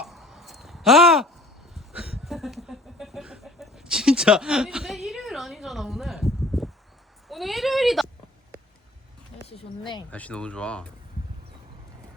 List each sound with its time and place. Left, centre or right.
0.0 s a sound: centre
7.3 s speech: centre
9.5 s speech: centre